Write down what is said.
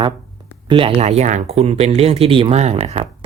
หลาย ๆ อย่างคุณเป็นเรื่องที่ดีมากนะครับ